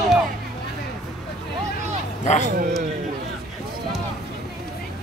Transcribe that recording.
Ah.